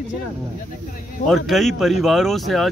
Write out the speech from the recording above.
और कई परिवारों से आज।